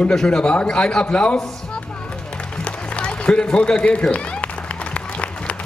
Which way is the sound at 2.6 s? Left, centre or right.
Left.